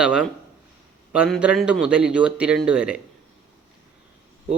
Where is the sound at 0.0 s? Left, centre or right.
Centre.